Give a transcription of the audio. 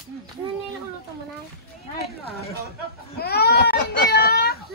Ano niluluto mo na? Oh, hindi ah!